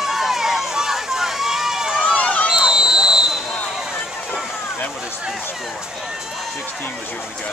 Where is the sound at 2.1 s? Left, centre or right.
Left.